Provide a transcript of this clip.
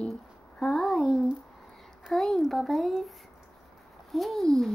Hi. Hi, Bubba's. Hey.